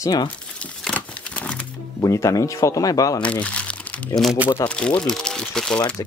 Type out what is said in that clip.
Assim, ó. Bonitamente. Faltou mais bala, né, gente? Eu não vou botar todos os chocolates.